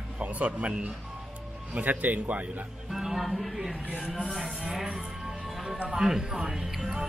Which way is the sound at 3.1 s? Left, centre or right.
Centre.